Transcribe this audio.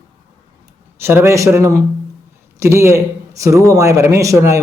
ശരഭേശ്വരനും തിരികെ സ്വരൂപമായ പരമേശ്വരനായി.